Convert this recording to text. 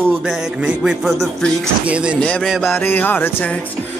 Back, make way for the freaks, giving everybody heart attacks.